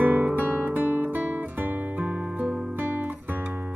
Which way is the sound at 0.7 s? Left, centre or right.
Right.